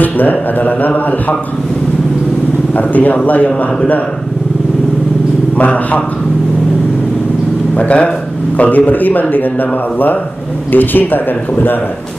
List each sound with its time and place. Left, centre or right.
0.0 s speech: left
2.8 s speech: left
5.6 s a man's voice: left
7.7 s speech: left